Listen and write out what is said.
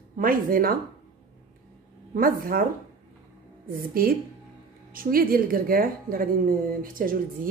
مايزينا، مزهر، زبيب، شوية ديال الكركاع اللي غادي نحتاجو للتزيين.